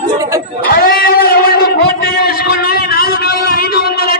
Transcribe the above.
15వ రౌండ్ పూర్తి చేసుకున్నాయి. 4500.